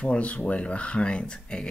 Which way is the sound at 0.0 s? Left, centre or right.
Left.